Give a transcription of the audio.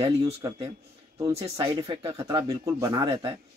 Gel use करते हैं, तो उनसे साइड इफ़ेक्ट का खतरा बिल्कुल बना रहता है।